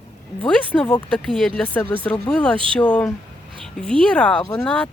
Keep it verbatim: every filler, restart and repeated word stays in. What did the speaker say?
Висновок такий я для себе зробила, що віра, вона.